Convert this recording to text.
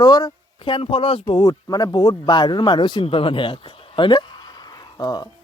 ফেন ফলোৱাৰ্ছ বহুত, মানে বহুত বাহিৰৰ মানুহ চিনি পায় মানে ইয়াক, হয়নে? অঁ।